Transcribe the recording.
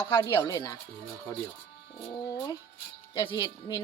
ข้าวเดียวเลยนะ ข้าวเดียว โอ้ย เจ้าสิเฮ็ดเม